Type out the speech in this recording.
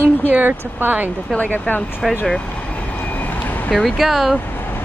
Here to find. I feel like I found treasure. Here we go.